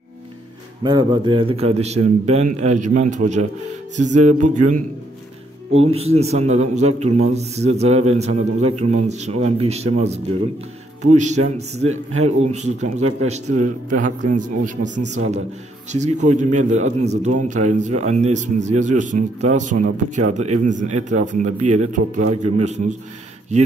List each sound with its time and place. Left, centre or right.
0.8 s a man's voice: centre
5.9 s a man's voice: right